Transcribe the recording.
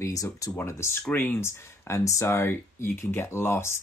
These up to one of the screens, and so you can get lost.